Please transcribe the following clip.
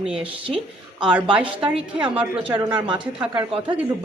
নিয়ে এসেছি। আর 22 তারিখে আমার প্রচারণার মাঠে থাকার কথা, কিন্তু।